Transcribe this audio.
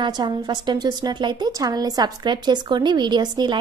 నా channel first time చూసినట్లయితే ఛానల్ని సబ్స్క్రైబ్ చేసుకోండి, వీడియోస్ని లైక్.